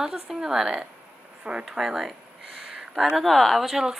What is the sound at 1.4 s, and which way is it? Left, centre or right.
Speech, right.